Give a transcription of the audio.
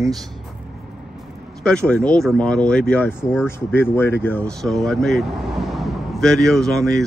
Especially an older model, ABI Force would be the way to go. So I made videos on these.